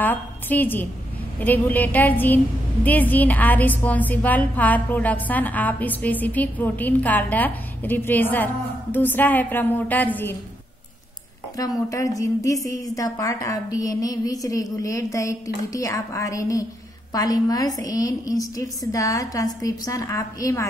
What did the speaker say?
Of three gene. Regulator gene. This gene are responsible for production of specific protein called repressor. दूसरा है promoter gene. Promoter gene, this is the part of DNA which regulate the activity of RNA polymerase and initiates the transcription of mRNA.